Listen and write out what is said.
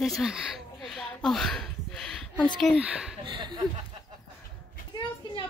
This one. Oh, I'm scared. Girls, can y'all